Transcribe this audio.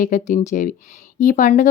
రేకెత్తించేవి. ఈ పండుగ.